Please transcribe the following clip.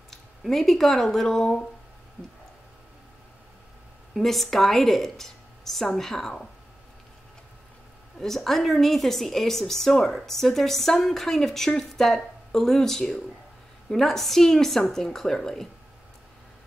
Maybe got a little misguided somehow. Underneath is the Ace of Swords. So there's some kind of truth that eludes you. You're not seeing something clearly.